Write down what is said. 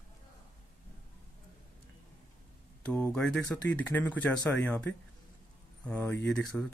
तो गाइस देख सकते हो ये दिखने में कुछ ऐसा है यहाँ पे, ये देख सकते हो।